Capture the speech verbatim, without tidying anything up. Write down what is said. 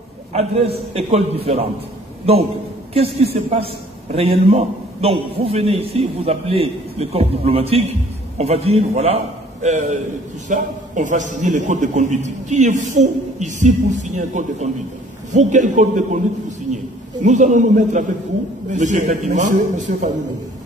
Adresse, école différente. Donc, qu'est-ce qui se passe réellement? Donc, vous venez ici, vous appelez le corps diplomatique, on va dire, voilà, euh, tout ça, on va signer le code de conduite. Qui est fou ici pour signer un code de conduite? Vous, quel code de conduite vous signez? Nous allons nous mettre avec vous, monsieur Kadima. Monsieur, monsieur Fayulu.